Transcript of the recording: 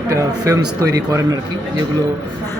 Films তৈরি করেন আর কি, যেগুলো।